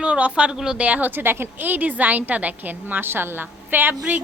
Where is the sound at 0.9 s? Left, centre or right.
Right.